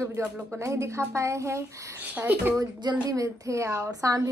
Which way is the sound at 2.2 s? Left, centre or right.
Right.